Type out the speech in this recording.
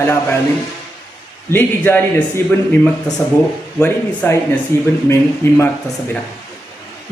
അലാ ബഅദിൻ ലിരിജാലി നസീബുൻ മിമ്മക്തസബു വലിനിസായി നസീബുൻ മിമ്മാക്തസബിന.